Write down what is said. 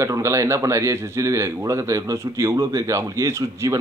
கட்டுறவங்கெல்லாம் என்ன பண்ணார் இயேசு சிலுவையில்? உலகத்தை சுற்றி எவ்வளோ பேருக்கு அவங்களுக்கு இயேசு ஜீவன்.